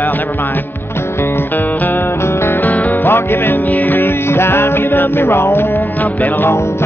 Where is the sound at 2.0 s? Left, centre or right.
Left.